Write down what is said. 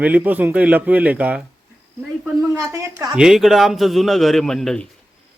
फॅमिलीपासून काही लपवेले का? नाही, पण मग आता एक हे इकडं आमचं जुनं घर आहे मंडळी.